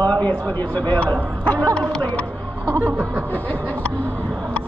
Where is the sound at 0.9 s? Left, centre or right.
Left.